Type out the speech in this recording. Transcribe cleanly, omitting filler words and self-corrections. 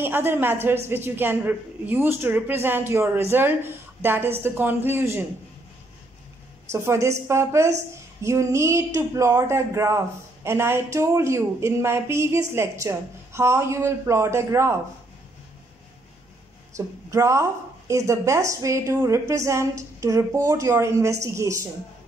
Other methods which you can use to represent your result, that is the conclusion. So for this purpose, you need to plot a graph, and I told you in my previous lecture how you will plot a graph. So graph is the best way to represent, to report your investigation.